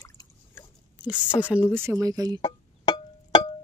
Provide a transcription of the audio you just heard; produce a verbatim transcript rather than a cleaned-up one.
बेसेबां सान्दुं गोसायाव माइ गायो।